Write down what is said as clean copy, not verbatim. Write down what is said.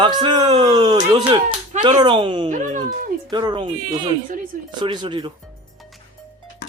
박수! 요술 뾰로롱 뾰로롱 요술 소리 소리. 소리소리로.